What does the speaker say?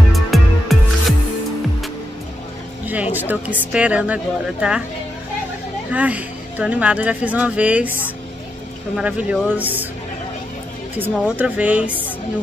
Gente, tô aqui esperando agora, tá? Ai, tô animada, já fiz uma vez, foi maravilhoso. Fiz uma outra vez no